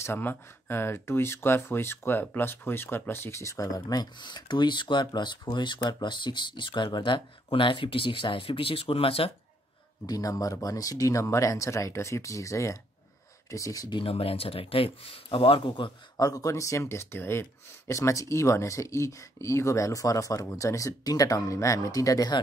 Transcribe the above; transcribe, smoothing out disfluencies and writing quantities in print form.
सम्म two square four square plus four square plus six square गरौँ है। Two square plus four square plus six square गर्दा कुन आयो? 56 आयो। 56 कुनमा छ? D number. भनेपछि D number answer right हो, 56 है। यहाँ 56 D number answer right है। अब अर्कोको पनि सेम त्यस्तै हो है। यसमा चाहिँ ई भनेपछि इको भ्यालु फरक फरक हुन्छ भनेपछि तिनवटा टर्म लिउँ हामी, तिनवटा देखा।